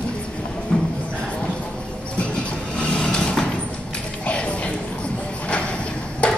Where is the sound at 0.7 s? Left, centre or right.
Centre.